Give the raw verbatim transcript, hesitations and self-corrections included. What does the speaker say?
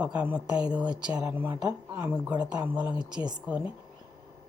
ఒక ముత్తైదు వచ్చారనమాట. ఆమెకు కూడా తాంబూలం ఇచ్చేసుకొని.